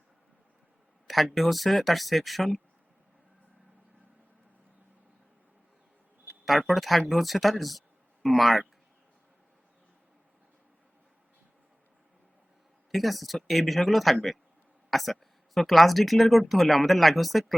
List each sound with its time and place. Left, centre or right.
1.0 s speech: centre
6.4 s speech: centre
12.9 s speech: centre